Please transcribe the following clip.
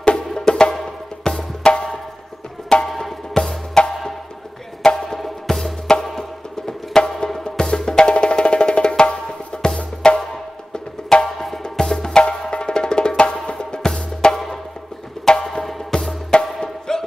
(no speech)